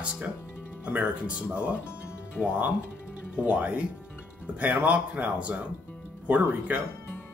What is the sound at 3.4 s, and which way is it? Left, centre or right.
Speech, right.